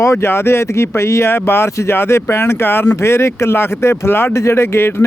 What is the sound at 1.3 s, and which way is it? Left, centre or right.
Speech, left.